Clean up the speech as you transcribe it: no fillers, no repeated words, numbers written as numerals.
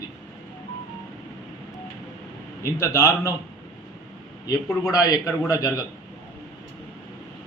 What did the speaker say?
ఇంత దారుణం ఎప్పుడు కూడా ఎక్కడ కూడా జరగదు.